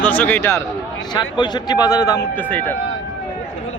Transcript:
দর্শক, এইটার 60-65 বাজারে দাম উঠতেছে এটার।